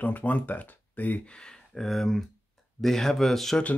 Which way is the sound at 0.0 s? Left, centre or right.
Left.